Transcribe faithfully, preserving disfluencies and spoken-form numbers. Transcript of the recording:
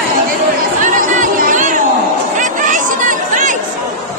Bora, Dani, bora! É vez, Dani, vai!